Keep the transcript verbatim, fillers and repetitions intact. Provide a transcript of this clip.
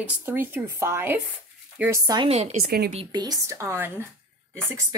Grades three through five, your assignment is going to be based on this experiment.